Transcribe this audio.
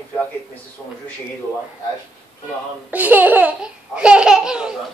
İnfilak etmesi sonucu şehit olan Er Tunahan Kazan.